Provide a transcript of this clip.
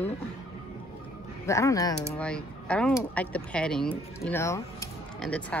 But I don't know, like, I don't like the padding, you know, and the top.